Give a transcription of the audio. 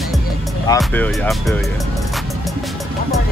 I feel you. I feel you.